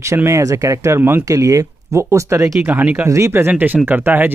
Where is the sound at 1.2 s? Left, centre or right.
Right.